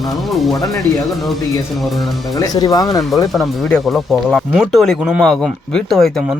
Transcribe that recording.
உங்களுக்கு உடனடியாக நோட்டிஃபிகேஷன் வரும் நண்பர்களே. சரி வாங்க நண்பர்களே, இப்போ நம்ம வீடியோக்குள்ளே போகலாம். மூட்டு வலி குணமாகும் வீட்டு வைத்தியம் வந்து.